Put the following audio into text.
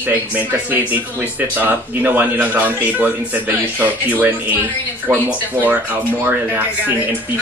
Segment kasi they twist it up, ginawa nilang round table instead the usual Q&A for a more relaxing and free.